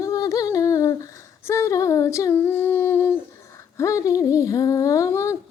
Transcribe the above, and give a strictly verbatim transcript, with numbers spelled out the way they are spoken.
వదన సరోజం హరిరిహామ.